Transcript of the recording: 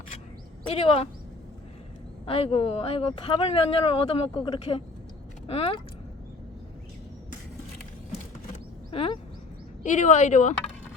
이리 와. 아이고, 아이고, 밥을 몇 년을 얻어먹고 그렇게, 응? 응? 이리 와, 이리 와.